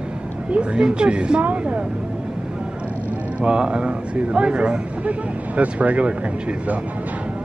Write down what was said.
Cream These things are cheese. small though. Well, I don't see the bigger one. That's regular cream cheese though.